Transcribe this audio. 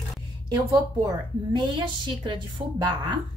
Eu vou pôr meia xícara de fubá.